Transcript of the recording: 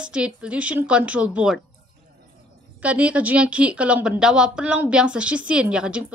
State Pollution Control Board. Kane ka jingïakhih ka long ban dawa pynlong biang sa shisien ïa ka jing.